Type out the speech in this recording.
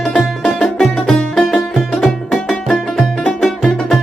(no speech)